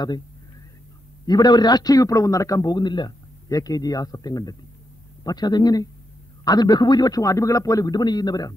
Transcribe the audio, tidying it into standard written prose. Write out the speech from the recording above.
ഇവിടെ ഒരു രാഷ്ട്രീയ വിപ്ലവം നടക്കാൻ പോകുന്നില്ല. AKG ആ സത്യം കണ്ടെത്തി. പക്ഷെ അതെങ്ങനെ? അതിൽ ബഹുഭൂരിപക്ഷം അടിമകളെ പോലെ വിടുപണി ചെയ്യുന്നവരാണ്.